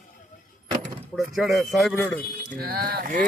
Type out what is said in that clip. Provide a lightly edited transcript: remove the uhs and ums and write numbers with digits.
ఇప్పుడు వచ్చాడు సాయిబులుడు.